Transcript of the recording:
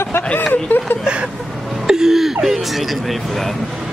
I hate you guys. I didn't make him pay for that.